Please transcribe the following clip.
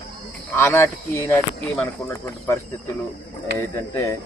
ఆనాటికి ఈనాటికి మనకున్నటువంటి పరిస్థితులు ఏంటంటే,